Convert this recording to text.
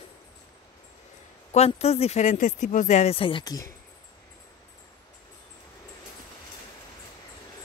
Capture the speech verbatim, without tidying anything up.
¿Cuántos diferentes tipos de aves hay aquí?